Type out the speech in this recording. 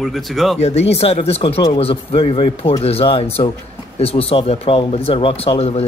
We're good to go. Yeah, the inside of this controller was a very, very poor design, so this will solve that problem. But these are rock solid over there.